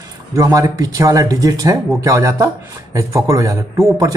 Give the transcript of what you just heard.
जो हमारे पीछे वाला डिजिट है वो क्या हो जाता, रेसिप्रोकल हो जाता। 2 ऊपर।